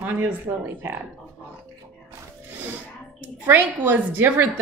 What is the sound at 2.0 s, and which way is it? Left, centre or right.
A woman's voice, right.